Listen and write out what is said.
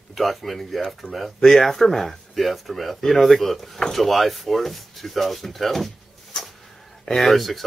Documenting the aftermath. The aftermath. The aftermath. You know, of July 4th, 2010. And very successful.